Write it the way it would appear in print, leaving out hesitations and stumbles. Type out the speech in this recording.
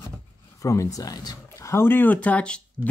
From inside. How do you attach